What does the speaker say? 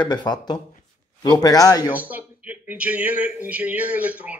Avrebbe fatto? L'operaio? Stato ingegnere elettronico.